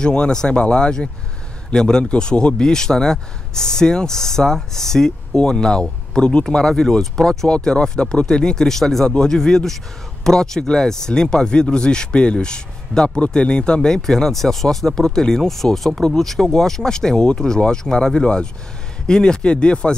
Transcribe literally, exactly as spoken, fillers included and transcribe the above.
De um ano essa embalagem. Lembrando que eu sou robista, né? Sensacional. Produto maravilhoso. Prot Water Off da Protelin, cristalizador de vidros. Prot Glass, limpa vidros e espelhos da Protelin também. Fernando, você é sócio da Protelin? Não sou. São produtos que eu gosto, mas tem outros, lógico, maravilhosos. Inner Q D fazendo